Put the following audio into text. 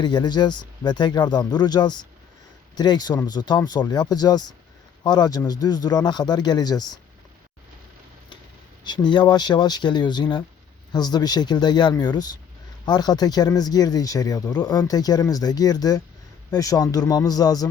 Geleceğiz ve tekrardan duracağız. Direksiyonumuzu tam sol yapacağız. Aracımız düz durana kadar geleceğiz. Şimdi yavaş yavaş geliyoruz yine. Hızlı bir şekilde gelmiyoruz. Arka tekerimiz girdi içeriye doğru. Ön tekerimiz de girdi. Ve şu an durmamız lazım.